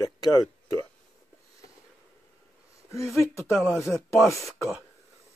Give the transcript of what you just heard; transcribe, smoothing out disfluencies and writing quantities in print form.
Käyttöä. Hyi vittu, täällä on se paska.